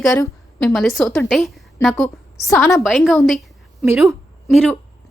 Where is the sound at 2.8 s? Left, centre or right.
Centre.